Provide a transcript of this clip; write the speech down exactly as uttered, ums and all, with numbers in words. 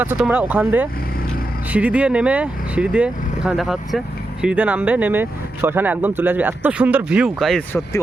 পাচ্ছ তোমরা ওখান দিয়ে সিঁড়ি দিয়ে নেমে, সিঁড়ি দিয়ে এখানে দেখা যাচ্ছে, সিঁড়ি দিয়ে নামবে, নেমে শ্মশানে একদম চলে আসবে। এত সুন্দর ভিউ গাইস, সত্যি।